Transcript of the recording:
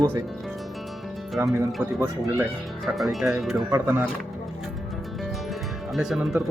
दिवस आहे, तर आम्ही गणपती बसवलेला आहे. सकाळी काय व्हिडिओ काढताना आल्याच्या नंतर.